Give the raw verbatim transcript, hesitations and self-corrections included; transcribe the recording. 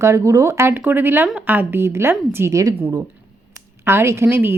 গুঁড়ো অ্যাড করে দিলাম, আর দিয়ে দিলাম জিরের গুঁড়ো। আর এখানে দিয়ে